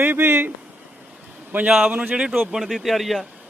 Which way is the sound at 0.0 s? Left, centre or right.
Right.